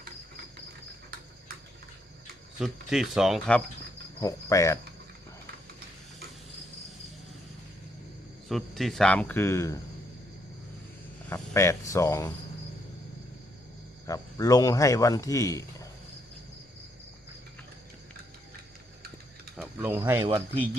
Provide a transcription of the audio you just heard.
ชุดที่สองครับ 68 ชุดที่สามคือ 82 ครับลงให้วันที่ ครับลงให้วันที่